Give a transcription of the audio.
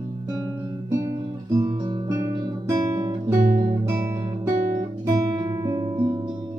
(no speech)